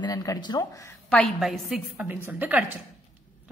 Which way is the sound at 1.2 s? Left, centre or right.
Centre.